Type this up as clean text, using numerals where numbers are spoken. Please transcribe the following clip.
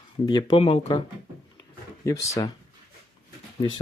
Б'є помилка. І все.